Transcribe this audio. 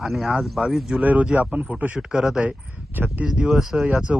आणि आज 22 जुलै रोजी आपण फोटोशूट करत आहे. 36 दिवस याचं.